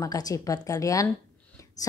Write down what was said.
Terima kasih buat kalian.